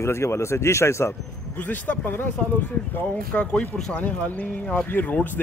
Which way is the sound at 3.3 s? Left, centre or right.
Centre.